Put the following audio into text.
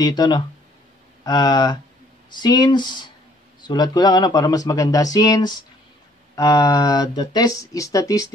Dito, no. Since, sulat ko lang ano para mas maganda, since the test statistics